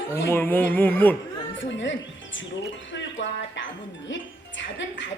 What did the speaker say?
어머 어머 어머 어머. 염소는 주로 풀과 나뭇잎, 작은